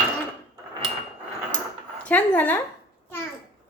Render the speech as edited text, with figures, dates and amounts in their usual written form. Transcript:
छान झाला.